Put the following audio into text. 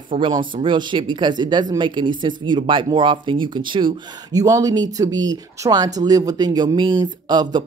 For real, on some real shit, because it doesn't make any sense for you to bite more off than you can chew. You only need to be trying to live within your means of the